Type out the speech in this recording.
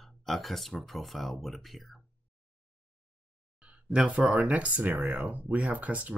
a customer profile would appear. Now for our next scenario, we have customer